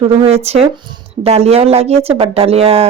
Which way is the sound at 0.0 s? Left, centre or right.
Right.